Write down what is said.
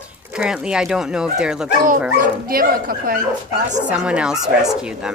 Currently, I don't know if they're looking for a home. Djevojka koja ih je spasila. Someone else rescued them.